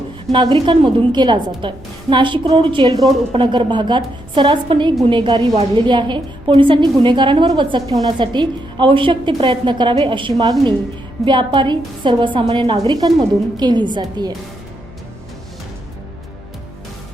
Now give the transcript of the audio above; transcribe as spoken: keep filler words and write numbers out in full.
नागरिकांमधून केला जातोय. Nashik road, gel road, उपनगर भागात सर्रासपणे गुन्हेगारी वाढलेली आहे. पोलिसांनी गुन्हेगारांवर वचक ठेवण्यासाठी आवश्यक ते प्रयत्न करावे, अशी मागणी व्यापारी, सर्वसामान्य नागरिकांमधून केली जाते.